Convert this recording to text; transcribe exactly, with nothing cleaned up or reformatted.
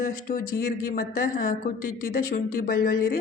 ಅಷ್ಟು ಜೀರಿಗೆ ಮತ್ತು ಕುಟ್ಟಿಟ್ಟಿದ್ದ ಶುಂಠಿ ಬೆಳ್ಳುಳ್ಳಿ ರೀ.